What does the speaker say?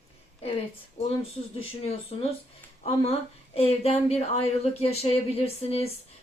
Evet, olumsuz düşünüyorsunuz ama evden bir ayrılık yaşayabilirsiniz.